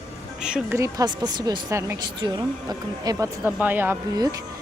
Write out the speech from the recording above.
Şu gri paspası göstermek istiyorum. Bakın ebatı da bayağı büyük.